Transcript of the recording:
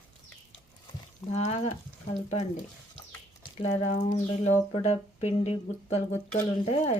బాగా కలపండి. ఇట్లా రౌండ్ లోపల పిండి గుత్పలు గుత్పలు ఉంటే.